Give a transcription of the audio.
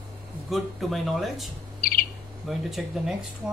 Good to my knowledge. Going to check the next one.